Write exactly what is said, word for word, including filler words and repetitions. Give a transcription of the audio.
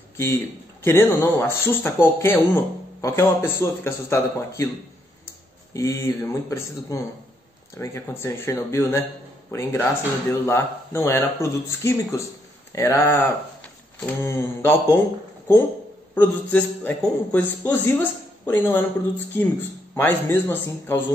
Que, querendo ou não, assusta qualquer uma. Qualquer uma pessoa fica assustada com aquilo. E é muito parecido com também o que aconteceu em Chernobyl, né? Porém, graças a Deus, lá não era produtos químicos. Era um galpão com produtos, é, com coisas explosivas, porém não eram produtos químicos. Mas mesmo assim causou